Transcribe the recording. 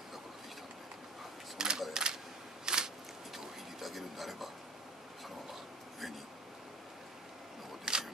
たことができたんで、その中で糸を引いていただけるんであれば、そのまま上に登っていける。